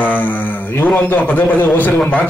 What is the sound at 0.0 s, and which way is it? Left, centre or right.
A man's voice, left.